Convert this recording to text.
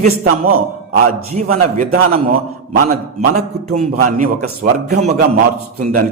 జీవిస్తామో ఆ జీవన విధానము మన కుటుంబాన్ని ఒక స్వర్గముగా మార్చుతుందని.